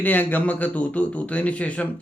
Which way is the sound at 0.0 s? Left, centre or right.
Left.